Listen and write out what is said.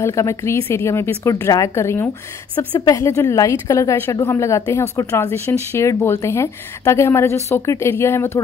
हल्का मैं crease area में भी इसको ड्रैग कर रही हूँ। सबसे पहले जो लाइट कलर का आई शेडो हम लगाते हैं उसको ट्रांजिशन शेड बोलते हैं, ताकि हमारा जो सॉकेट एरिया है वो थोड़ा।